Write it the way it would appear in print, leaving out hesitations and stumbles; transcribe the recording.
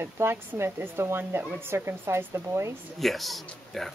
Blacksmith is the one that would circumcise the boys? Yes, yeah.